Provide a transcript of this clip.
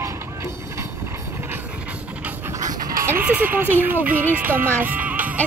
Eu não sei se conseguiram ouvir isto, mas é.